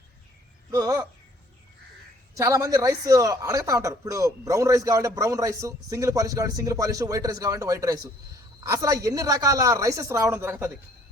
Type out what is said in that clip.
ఇప్పుడు చాలా మంది రైస్ అడుగుతూ ఉంటారు. ఇప్పుడు బ్రౌన్ రైస్ కావాలంటే brown rice, single polish కావాలంటే single polish, white rice కావాలంటే వైట్ రైస్. అసలు ఎన్ని రకాల రైసెస్ రావడం జరుగుతుంది?